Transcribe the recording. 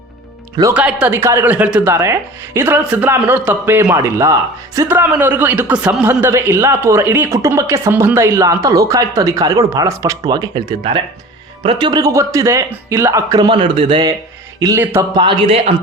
ಲೋಕಾಯುಕ್ತ ಅಧಿಕಾರಿಗಳು ಹೇಳ್ತಿದ್ದಾರೆ, ಇದರಲ್ಲಿ ಸಿದ್ದರಾಮಯ್ಯನವರು ತಪ್ಪೇ ಮಾಡಿಲ್ಲ, ಸಿದ್ದರಾಮಯ್ಯನವರಿಗೂ ಇದಕ್ಕೂ ಸಂಬಂಧವೇ ಇಲ್ಲ ಅಥವಾ ಅವರ ಇಡೀ ಕುಟುಂಬಕ್ಕೆ ಸಂಬಂಧ ಇಲ್ಲ ಅಂತ ಲೋಕಾಯುಕ್ತ ಅಧಿಕಾರಿಗಳು ಬಹಳ ಸ್ಪಷ್ಟವಾಗಿ ಹೇಳ್ತಿದ್ದಾರೆ. ಪ್ರತಿಯೊಬ್ಬರಿಗೂ ಗೊತ್ತಿದೆ, ಇಲ್ಲ ಅಕ್ರಮ ನಡೆದಿದೆ, ಇಲ್ಲಿ ತಪ್ಪಾಗಿದೆ ಅಂತ.